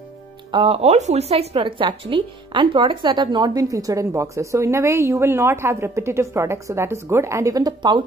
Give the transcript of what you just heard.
All full-size products actually, and products that have not been featured in boxes. So in a way, you will not have repetitive products, so that is good. And even the pouch